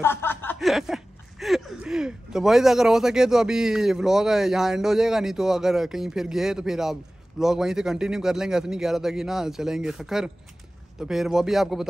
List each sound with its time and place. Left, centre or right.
0.0 s speech: centre